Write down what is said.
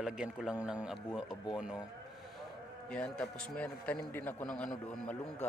Lagyan ko lang ng abono. Yan, tapos may nagtanim din ako ng ano doon, malunggay.